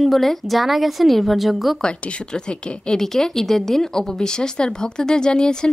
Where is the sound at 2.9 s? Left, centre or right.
Centre.